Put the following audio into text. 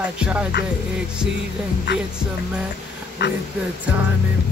I tried to exceed and get cement with the time and.